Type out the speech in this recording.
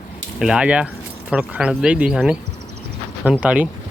એટલે આજે આ થોડોક ખાણ દઈ દઈ આને હંતાડી.